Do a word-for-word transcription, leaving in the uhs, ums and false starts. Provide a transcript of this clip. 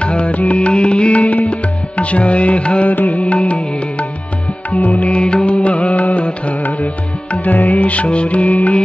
হারিয়ে যায় হারিয়ে, মনের আধার দেয় সরিয়ে।